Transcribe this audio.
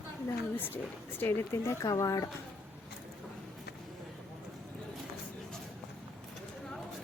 ഇതാണ് സ്റ്റേഡിയത്തിന്റെ കവാടം.